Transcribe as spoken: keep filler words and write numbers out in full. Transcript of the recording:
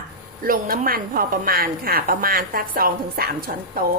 ลงน้ำมันพอประมาณค่ะ ประมาณสัก สองถึงสาม ช้อนโต๊ะ